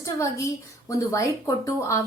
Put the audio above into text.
ಆಗಿ ಒಂದು ವೈಬ್ ಕೊಟ್ಟು ಆ.